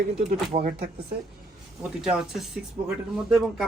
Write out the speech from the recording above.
কিন্তু দুটো পকেট থাকতেছে, প্রতিটা হচ্ছে 6 পকেটের মধ্যে এবং।